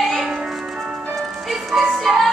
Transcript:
Is Monsieur.